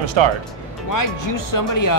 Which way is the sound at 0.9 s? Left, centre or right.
Left.